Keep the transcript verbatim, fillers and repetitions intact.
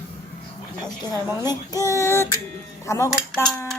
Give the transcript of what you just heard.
맛있게 잘 먹네. 끝! 다 먹었다.